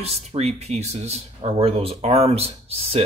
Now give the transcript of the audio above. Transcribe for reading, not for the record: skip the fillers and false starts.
These three pieces are where those arms sit.